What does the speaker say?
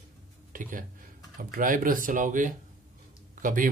ठीक है। अब ड्राई ब्रश चलाओगे कभी।